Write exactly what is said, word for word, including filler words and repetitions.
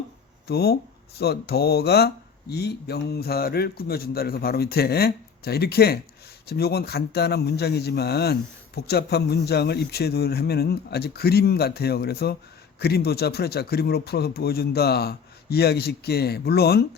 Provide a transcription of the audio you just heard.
또 써- the가 이 명사를 꾸며준다. 그래서 바로 밑에 자, 이렇게 지금 요건 간단한 문장이지만 복잡한 문장을 입체도를 하면은 아주 그림 같아요. 그래서 그림 도자 풀었자 그림으로 풀어서 보여준다. 이해하기 쉽게. 물론.